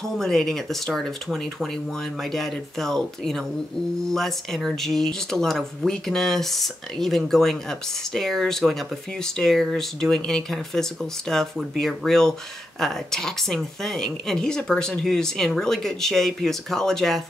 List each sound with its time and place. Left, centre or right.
0.2 s speech: centre